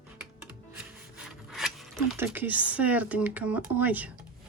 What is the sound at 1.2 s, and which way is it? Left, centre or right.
Zipper, centre.